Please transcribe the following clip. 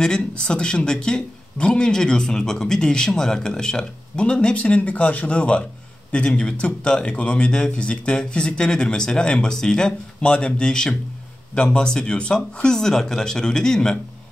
Satışındaki durumu inceliyorsunuz. Bakın bir değişim var arkadaşlar. Bunların hepsinin bir karşılığı var. Dediğim gibi tıpta, ekonomide, fizikte. Fizikte nedir mesela en basitiyle? Madem değişimden bahsediyorsam hızdır arkadaşlar, öyle değil mi?